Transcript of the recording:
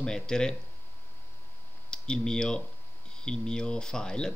Mettere il mio file.